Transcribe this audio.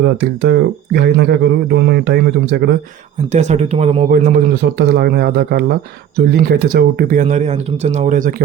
राहतील. तर घाई नका करू, 2 महिने टाईम आहे तुमच्याकडं. आणि त्यासाठी तुम्हाला मोबाईल नंबर तुमचा स्वतःचा लागणार आहे आधार कार्डला. जो लिंक आहे त्याचा OTP येणार आहे आणि तुमच्या नवऱ्याचा किंवा.